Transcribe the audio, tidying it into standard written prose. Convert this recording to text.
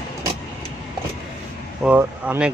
और हमने।